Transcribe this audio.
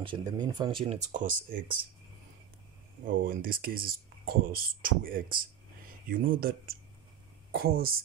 The main function is cos x, or in this case it's cos 2x. You know that cos